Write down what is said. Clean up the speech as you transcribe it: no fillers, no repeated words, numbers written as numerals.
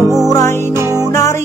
Uray no.